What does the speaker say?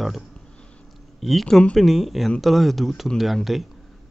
ఈ కంపెనీ ఎంతలా ఎదుగుతుంది అంటే.